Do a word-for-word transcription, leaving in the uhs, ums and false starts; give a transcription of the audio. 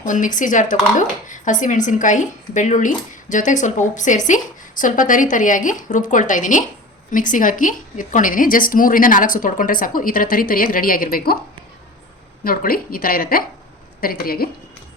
ಒಂದು mixie jar ತೊಗೊಂಡು ಹಸಿಮೆಣಸಿನ್ಕಾಯಿ, ಬೆಳ್ಳುಳ್ಳಿ ಜೊತೆಗೆ ಸ್ವಲ್ಪ ಉಪ್ಪು ಸೇರಿಸಿ ಸ್ವಲ್ಪ ತರಿ ತರಿಯಾಗಿ ರುಬ್ಕೊಳ್ತಾ ಇದ್ದೀನಿ. ಮಿಕ್ಸಿಗೆ ಹಾಕಿ ಎತ್ಕೊಂಡಿದ್ದೀನಿ. ಜಸ್ಟ್ ಮೂರರಿಂದ ನಾಲ್ಕು ಸುತ್ತು ಹೊಡ್ಕೊಂಡ್ರೆ ಸಾಕು. ಈ ಥರ ತರಿ ತರಿಯಾಗಿ ರೆಡಿಯಾಗಿರಬೇಕು. ನೋಡ್ಕೊಳ್ಳಿ, ಈ ಥರ ಇರುತ್ತೆ ತರಿ ತರಿಯಾಗಿ.